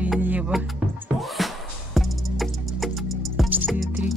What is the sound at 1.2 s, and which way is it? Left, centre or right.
Music, centre.